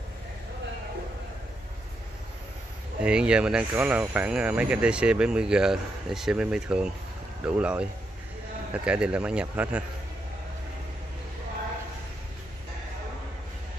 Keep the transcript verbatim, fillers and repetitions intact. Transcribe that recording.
Thì hiện giờ mình đang có là khoảng mấy cái đê xê bảy mươi G, đê xê bảy mươi thường, đủ loại, tất cả đều là máy nhập hết ha.